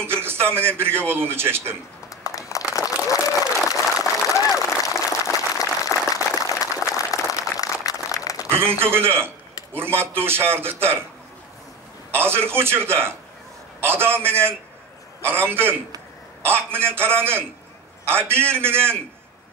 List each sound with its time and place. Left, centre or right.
0.0 s a man's voice: right
2.2 s a sound: left
3.1 s applause: left
4.6 s a sound: left
8.5 s a man's voice: right
12.1 s a man's voice: right